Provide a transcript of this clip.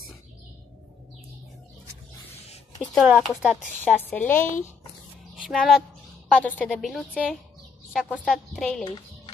Pistolul a costat 6 lei și mi-am luat 400 de biluțe și a costat 3 lei.